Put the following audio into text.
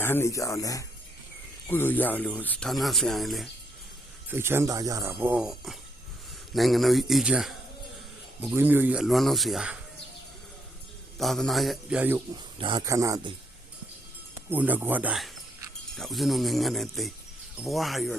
ဟန်နေကြလဲကုသိုလ်ရလို့ဌာနဆရာရင်လဲစိတ်ချမ်းသာကြတာပေါ့။နိုင်ငံတော်ကြီးအေးချမ်းမကွေးမြို့ကြီးအလွမ်းလို့ဆရာသာသနာရဲ့ပြယုတ်ဒါခဏသိဟိုငကွာတိုင်းဒါဦးဇင်းတို့ငယ်ငယ်နဲ့သိအဘွားဟာရော။